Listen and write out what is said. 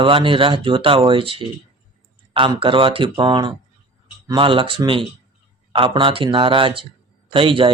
જવાની રાહ જોતા હોય છે. આમ કરવાથી પણ માં લક્ષ્મી આપણાથી નારાજ થઈ જાય.